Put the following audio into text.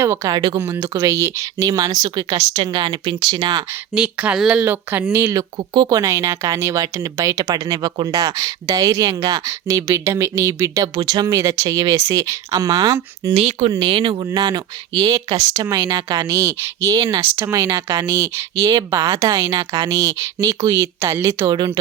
ఒక అడుగు ముందుకు వెయ్యి. నీ మనసుకు కష్టంగా అనిపించినా, నీ కళ్ళల్లో కన్నీళ్లు కుక్కుకొనైనా కానీ వాటిని బయటపడనివ్వకుండా ధైర్యంగా నీ బిడ్డ భుజం మీద చెయ్యి వేసి, అమ్మా నీకు నేను ఉన్నాను, ఏ కష్టమైనా కానీ, ఏ నష్టమైనా కానీ, ఏ బాధ అయినా కానీ నీకు ఈ తల్లి తోడుంటుంది.